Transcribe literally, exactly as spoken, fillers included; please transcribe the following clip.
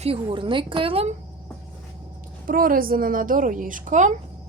Фігурний килим, прорезинена доріжка.